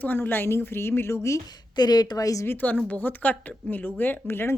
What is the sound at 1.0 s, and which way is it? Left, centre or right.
Speech, left.